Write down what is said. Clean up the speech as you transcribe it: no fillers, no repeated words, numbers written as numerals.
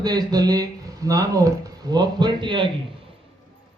ಪ್ರದೇಶದಲ್ಲಿ ನಾನು ಒಬ್ಬಂಟಿಯಾಗಿ.